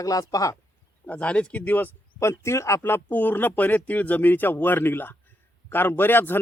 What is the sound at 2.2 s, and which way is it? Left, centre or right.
Speech, left.